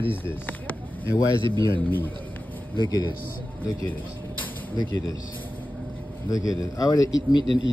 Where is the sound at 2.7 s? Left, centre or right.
Left.